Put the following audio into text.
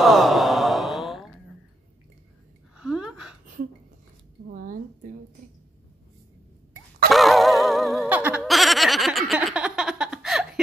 Huh? 1, 2, 3.